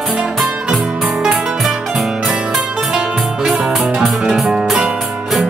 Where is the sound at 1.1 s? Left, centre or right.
Centre.